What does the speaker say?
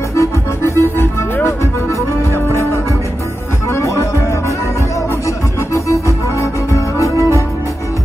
Minha prenda bonita. Olha, gaúcha, tchê.